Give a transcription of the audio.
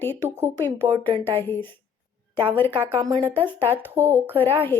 तू खूप इम्पॉर्टंट आहेस. त्यावर काका म्हणत असतात, हो खरं आहे.